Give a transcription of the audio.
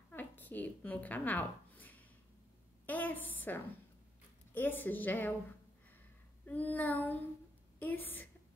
Aqui no canal. Esse gel não